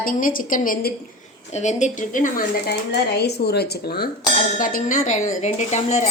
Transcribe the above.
பார்த்திங்கன்னா சிக்கன் வெந்துட்டுருக்கு. நம்ம அந்த டைமில் ரைஸ் ஊற வச்சுக்கலாம். அதுக்கு பார்த்திங்கன்னா 2 டம்ளர்.